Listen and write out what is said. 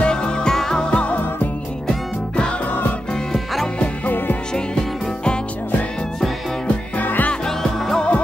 Out on me. I don't want no chain reaction. I ain't your.